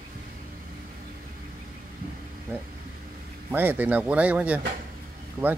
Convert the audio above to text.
Đấy. Máy thì tiền nào của nấy các bác chưa? Cô bác.